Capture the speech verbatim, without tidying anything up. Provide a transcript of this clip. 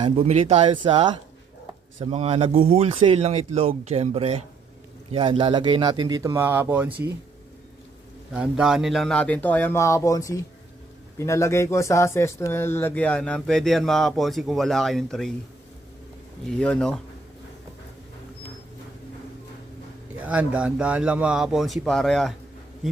Yan, bumili tayo sa sa mga nag-wholesale ng itlog, syempre. Yan, lalagay natin dito mga kaponsi. Dahan-dahanin lang natin to. Ayan mga kaponsi. Pinalagay ko sa sesto na lalagyanan. Pwede yan mga kaponsi kung wala kayong tray. Iyon, no. Yan, dahan-dahan lang mga kaponsi para.